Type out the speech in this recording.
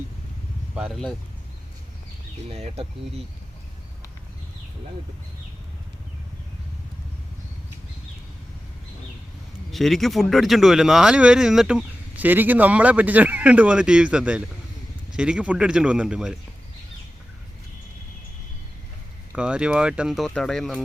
പരള്, പിന്നെ ഏട്ടക്കൂരി എല്ലാം കിട്ടും. ശരിക്കും ഫുഡ് അടിച്ചോണ്ട് പോയില്ലേ? 4 പേര് നിന്നിട്ടും ശരിക്കും നമ്മളെ പറ്റിച്ചോണ്ട് പോകുന്ന ടീംസ് എന്തായാലും ശരിക്കും ഫുഡ് അടിച്ചോണ്ട് പോകുന്നുണ്ട് ഇമാര്. കാര്യമായിട്ടെന്തോ തടയുന്നുണ്ട്.